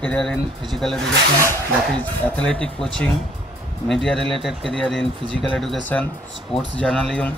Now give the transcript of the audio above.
Career in physical education, that is athletic coaching, media related career in physical education, sports journalism.